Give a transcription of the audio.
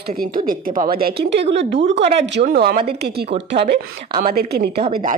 কিন্তু দেখতে পাওয়া যায়। কিন্তু এগুলো দূর করার জন্য আমাদেরকে কি করতে হবে? আমাদেরকে নিতে হবে।